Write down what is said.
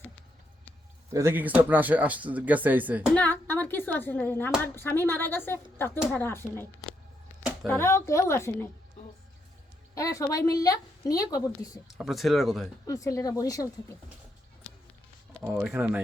এতে কি কিছু আপনার আসে গেছে আইছে? না, আমার কিছু আসে নাই। আমার স্বামী মারা গেছে, তাতেও হারা আসে নাই, তারাও কেউ আসে নাই। এরা সবাই মিললে নিয়ে কবর দিছে। আপনার ছেলেরা কোথায়? আমার ছেলেরা বরিশাল থেকে। ও, এখানে নাই।